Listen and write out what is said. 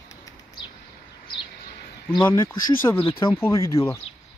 Bunlar ne kuşuysa böyle tempolu gidiyorlar.